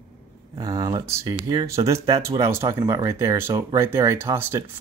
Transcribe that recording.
Let's see here. So that's what I was talking about right there. So right there, I tossed it.